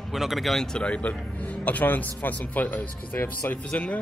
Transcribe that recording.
We're not going to go in today, but I'll try and find some photos because they have sofas in there.